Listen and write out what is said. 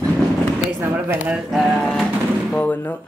Guys, നമ്മുടെ പെങ്ങൾ പോകുന്നു.